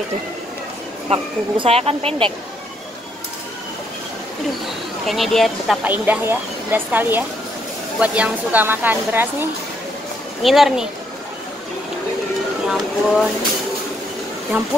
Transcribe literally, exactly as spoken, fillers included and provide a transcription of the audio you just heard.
Itu. Kuku saya kan pendek. Aduh, kayaknya dia betapa indah ya, indah sekali ya. Buat yang suka makan beras nih, ngiler nih. Ya ampun. Ya ampun.